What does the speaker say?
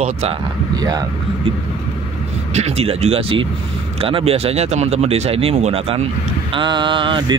Kota. Ya, tidak juga sih. Karena biasanya teman-teman desa ini menggunakan ADD.